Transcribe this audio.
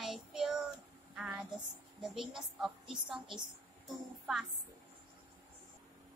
I feel the weakness of this song is too fast.